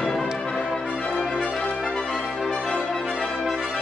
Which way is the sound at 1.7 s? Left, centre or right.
Centre.